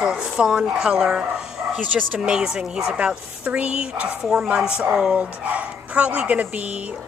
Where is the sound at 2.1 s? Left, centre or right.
Centre.